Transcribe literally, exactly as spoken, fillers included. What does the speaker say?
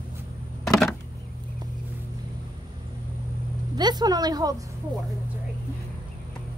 This one only holds four, that's right.